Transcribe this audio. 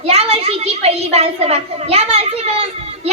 या वर्षीची पहिली बालसभा. या बालसभा.